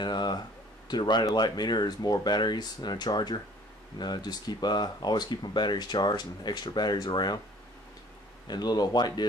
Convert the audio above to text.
And to the right of the Lightmeter is more batteries and a charger. Just keep always keep my batteries charged and extra batteries around. And the little white disc.